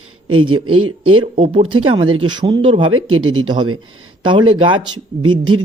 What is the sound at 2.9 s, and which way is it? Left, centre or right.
Speech, right.